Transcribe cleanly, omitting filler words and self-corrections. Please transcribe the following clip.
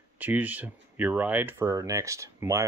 Choose your ride for our next